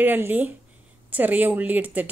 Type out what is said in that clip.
അല്ലി ചെറിയ ഉള്ളി എടുത്തിട്ടുണ്ട്.